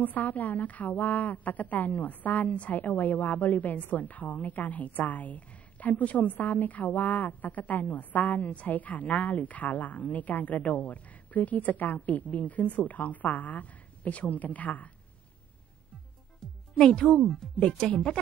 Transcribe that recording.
ทราบแล้วนะคะว่าตั๊กแตนหนวดสั้นใช้อวัยวะบริเวณส่วนท้องในการหายใจ ท่านผู้ชมทราบไหมคะว่าตั๊กแตนหนวดสั้นใช้ขาหน้าหรือขาหลังในการกระโดด เพื่อที่จะกางปีกบินขึ้นสู่ท้องฟ้าไปชมกันค่ะ ในทุ่งเด็กจะเห็นตั๊ก